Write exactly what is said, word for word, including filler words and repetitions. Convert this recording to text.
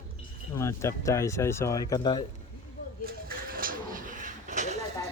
มาจับจ่ายใช้สอยกันได้